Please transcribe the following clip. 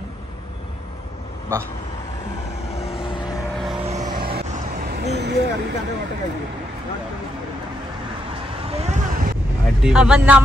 അപ്പൊ.